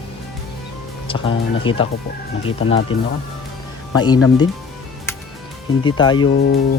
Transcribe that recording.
Tsaka nakita ko po, nakita natin no, mainam din. Hindi tayo.